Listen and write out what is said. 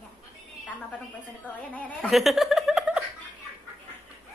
Tama ba itong pwesto na to? Ayan, ayan, ayan.